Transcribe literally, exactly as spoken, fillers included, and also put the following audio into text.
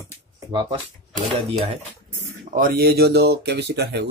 वापस लगा दिया है। और ये जो दो कैपेसिटर है।